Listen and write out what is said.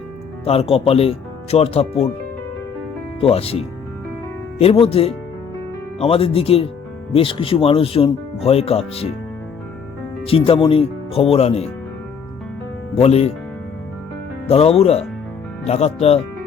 তার কপালে চড় থাপ্পড় তো আছেই। এর মধ্যে আমাদের দিকের বেশ কিছু মানুষজন ভয়ে কাঁপছে। চিন্তামণি খবর আনে, বলে, দাদাবাবুরা, ডাকাতরা